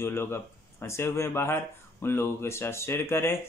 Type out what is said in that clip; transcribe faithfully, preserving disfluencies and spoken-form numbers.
जो लोग अब फंसे हुए बाहर उन लोगों के साथ शेयर करें।